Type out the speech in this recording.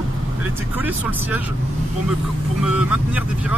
Elle était collée sur le siège pour me maintenir des virages.